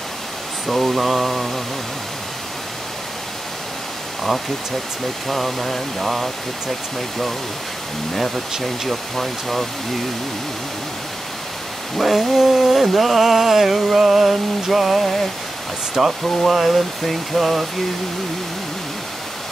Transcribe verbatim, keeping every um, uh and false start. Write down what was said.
So long. Architects may come and architects may go, and never change your point of view. When I run dry, I stop a while and think of you.